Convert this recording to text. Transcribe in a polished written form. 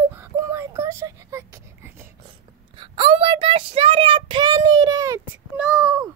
Oh my gosh, oh my gosh, Daddy, I pennied it! No!